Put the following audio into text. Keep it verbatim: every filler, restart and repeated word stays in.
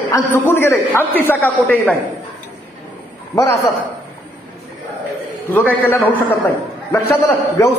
आणि चुकून गेले, आमची शाखा कुठेही नाही. बरं, असंच तुझं काही कल्याण होऊ शकत नाही. लक्षात आलं? व्यवसाय.